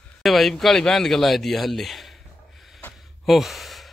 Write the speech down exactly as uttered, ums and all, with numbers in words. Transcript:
ये भाई काली बांध के ला दिया हल्ले। हो।